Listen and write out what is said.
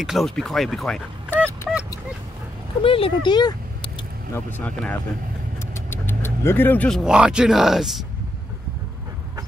Get close, be quiet, be quiet. Come here, little deer. Nope, it's not gonna happen. Look at him just watching us.